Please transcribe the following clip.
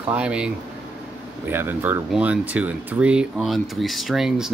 Climbing. We have inverter 1, 2, and 3 on 3 strings.